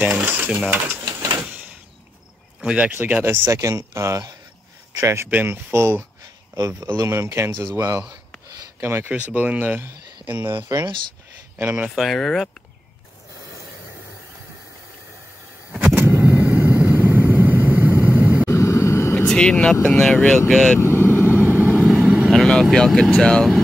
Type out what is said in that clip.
Cans to melt. We've actually got a second trash bin full of aluminum cans as well. Got my crucible in the furnace, and I'm gonna fire her up. It's heating up in there real good. I don't know if y'all could tell.